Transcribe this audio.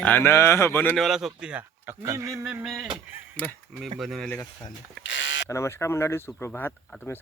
आणि बनवणेवाला सोबती ह्या टक्कल. मी बनवले का चालेल. तर नमस्कार मंडळी, सुप्रभात. आता मी.